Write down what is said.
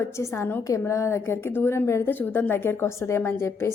వచ్చేసాను కెమెరా దగ్గరికి. దూరం పెడితే చూద్దాం దగ్గరికి వస్తుందేమని చెప్పేసి.